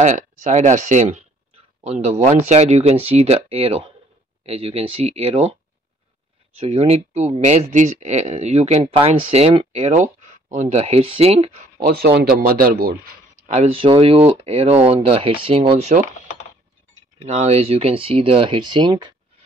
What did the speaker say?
side are same. On the one side you can see the arrow, as you can see arrow. So you need to match this. You can find same arrow on the heatsink, also on the motherboard. I will show you arrow on the heatsink also. Now as you can see the heatsink.